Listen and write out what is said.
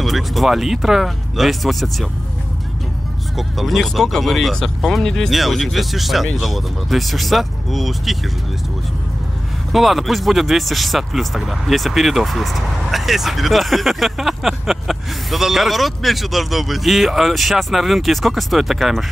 RX 2 литра, Да? 280 сил. Сколько там? У них сколько в RX? По-моему, не 280. Не, у них 260 поменьше. Заводом, братан. 260? Да. У Стихи же 280. Ну ладно, пусть будет 260 плюс тогда, если передов есть. Если передов есть. Тогда наоборот меньше должно быть. И сейчас на рынке сколько стоит такая машина?